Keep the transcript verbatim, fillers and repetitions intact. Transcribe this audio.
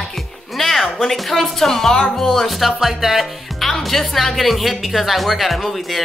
Now, when it comes to Marvel and stuff like that, I'm just now getting hit because I work at a movie theater.